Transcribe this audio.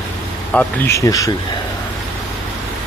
Отличнейший.